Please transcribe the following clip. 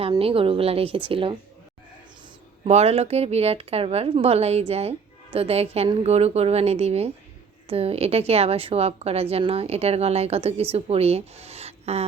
সামনে গরুগুলা রেখেছিল। বড়লোকের বিরাট কারবার বলাই যায়। তো দেখেন গরু কোরবানি দিবে, তো এটাকে আবার শো আপ করার জন্য এটার গলায় কত কিছু পরিয়ে।